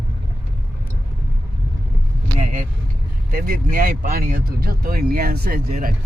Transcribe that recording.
ન્યા એક તે દી ન્યાય પાણી હતું જો, તોય ન્યા છે જરાક.